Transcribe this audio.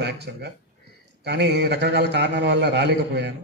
యాక్చువల్గా, కానీ రకరకాల కారణాల వల్ల రాలేకపోయాను.